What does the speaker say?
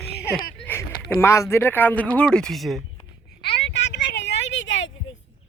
মাছ দিয়ে কান থেকে উপরে উঠে থুইছে। আরে কাকড়া খাই ওই দিয়ে যাইতে দেখি।